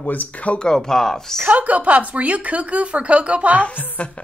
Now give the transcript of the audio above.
Was Cocoa Puffs. Cocoa Puffs. Were you cuckoo for Cocoa Puffs?